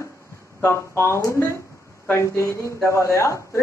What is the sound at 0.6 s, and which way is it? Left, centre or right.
A man's voice, left.